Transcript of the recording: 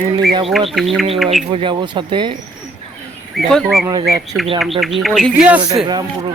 মিলে যাবো আর তিনজনের ওয়াইফও যাবো সাথে। দেখো আমরা যাচ্ছি গ্রামটা দিয়ে, ওদিক দিয়ে আসছে? গ্রাম পুরো।